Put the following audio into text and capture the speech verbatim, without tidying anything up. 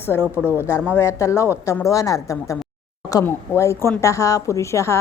స్వరూపుడు, ధర్మవేత్తల్లో ఉత్తముడు అని అర్థము. శ్లోకము వైకుంఠ పురుష.